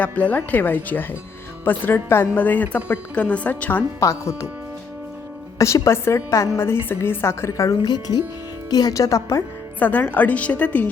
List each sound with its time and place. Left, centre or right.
0.0 s a woman's voice: centre
4.0 s a woman's voice: left
5.5 s a woman's voice: left
7.9 s speech: left
8.7 s speech: left
9.8 s a woman's voice: left